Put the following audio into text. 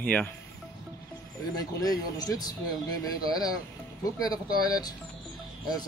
Hier. Wenn mein Kollege unterstützt, wenn wir da einer Flugblätter verteilt. Also.